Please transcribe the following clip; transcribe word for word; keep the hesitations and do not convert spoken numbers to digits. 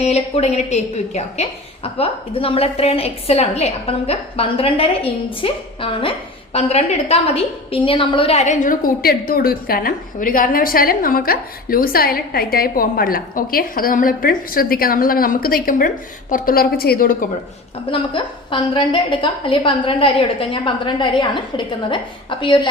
മേലെ കൂടെ ഇങ്ങനെ ടേപ്പ് വെക്കുക. ഓക്കെ, അപ്പോൾ ഇത് നമ്മൾ എത്രയാണ്? എക്സൽ ആണ് അല്ലേ? അപ്പോൾ നമുക്ക് പന്ത്രണ്ടര ഇഞ്ച് ആണ്. പന്ത്രണ്ട് എടുത്താൽ മതി. പിന്നെ നമ്മളൊരു അര ഇഞ്ചോട് കൂട്ടി എടുത്തു കൊടുക്കും. കാരണം ഒരു കാരണവശാലും നമുക്ക് ലൂസായാലും ടൈറ്റായി പോകാൻ പാടില്ല. ഓക്കെ, അത് നമ്മളെപ്പോഴും ശ്രദ്ധിക്കാം. നമ്മൾ നമുക്ക് തയ്ക്കുമ്പോഴും പുറത്തുള്ളവർക്ക് ചെയ്തു കൊടുക്കുമ്പോഴും. അപ്പോൾ നമുക്ക് പന്ത്രണ്ട് എടുക്കാം, അല്ലെങ്കിൽ പന്ത്രണ്ട് അര എടുക്കാം. ഞാൻ പന്ത്രണ്ട് അരയാണ് എടുക്കുന്നത്. അപ്പോൾ ഈ ഒരു